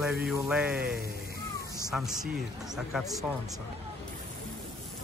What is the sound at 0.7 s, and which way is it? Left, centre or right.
Speech, right.